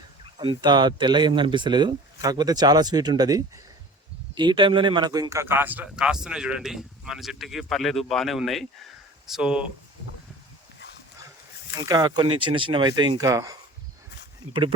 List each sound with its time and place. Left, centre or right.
0.3 s speech: centre
11.7 s speech: centre